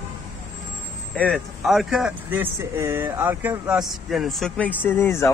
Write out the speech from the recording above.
Evet, arka lastiklerini sökmek istediğiniz zaman.